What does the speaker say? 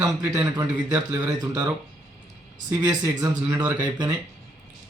Complete అయినటువంటి విద్యార్థులు ఎవరైతే ఉంటారో, సిబిఎస్ఈ ఎగ్జామ్స్ నిన్నటి వరకు అయిపోయినాయి.